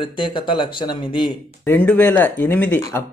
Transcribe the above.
ప్రత్యేకత లక్షణం ఇది. 2008.